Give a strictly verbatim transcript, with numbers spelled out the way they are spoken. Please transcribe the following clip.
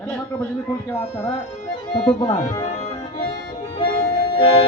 ಹೆಣ್ಮಕ್ಳು ಭಜನೆ ಕುಂತ್ ಕೇಳತ್ತಾರ, ತತ್ವದ ಪದ.